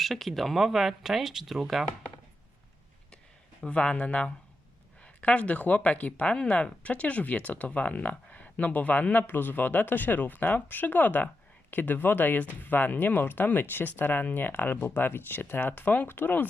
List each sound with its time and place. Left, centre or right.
0.0 s speech: centre
3.7 s speech: left
9.2 s speech: left
16.0 s speech: left